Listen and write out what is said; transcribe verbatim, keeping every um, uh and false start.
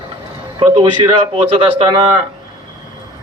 परंतु उशिरा पोहोचत असताना.